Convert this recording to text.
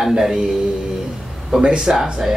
Dari pemirsa, saya.